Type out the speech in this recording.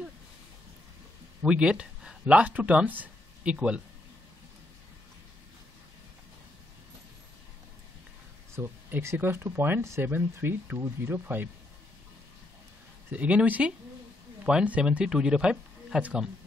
We get last two terms equal. So x equals to 0.73205. So again we see 0.73205 has come.